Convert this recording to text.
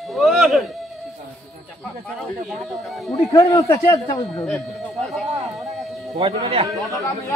ᱠᱩᱰᱤ ᱠᱷᱟᱹᱲ ᱢᱮ ᱪᱮᱫ?